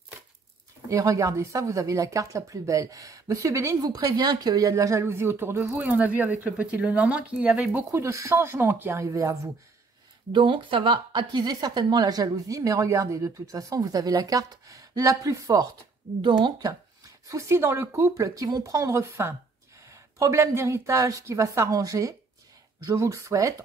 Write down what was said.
Et regardez ça, vous avez la carte la plus belle. Monsieur Belline vous prévient qu'il y a de la jalousie autour de vous et on a vu avec le petit Lenormand qu'il y avait beaucoup de changements qui arrivaient à vous. Donc, ça va attiser certainement la jalousie, mais regardez, de toute façon, vous avez la carte la plus forte. Donc, soucis dans le couple qui vont prendre fin. Problème d'héritage qui va s'arranger, je vous le souhaite.